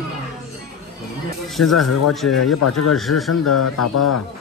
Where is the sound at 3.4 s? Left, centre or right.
Left.